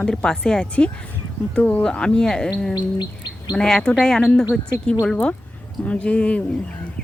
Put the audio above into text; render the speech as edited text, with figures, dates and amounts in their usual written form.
পাশে আছি। তো আমি মানে এতটাই আনন্দ হচ্ছে কি বলবো যে।